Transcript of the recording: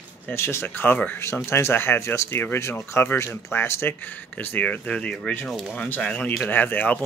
That's just a cover. Sometimes I have just the original covers in plastic because they're the original ones. I don't even have the album.